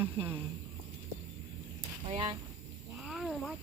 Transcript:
พอยัง ยังบ่